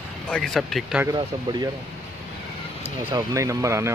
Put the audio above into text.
बाकी सब ठीक ठाक रहा, सब बढ़िया रहा, सब अपना ही नंबर आने।